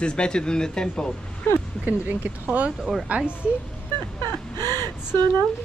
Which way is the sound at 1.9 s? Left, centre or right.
Right.